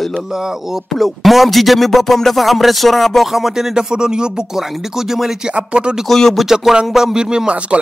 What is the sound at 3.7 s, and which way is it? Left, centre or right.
Speech, right.